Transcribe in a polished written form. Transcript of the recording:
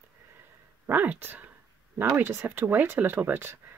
Right, now we just have to wait a little bit.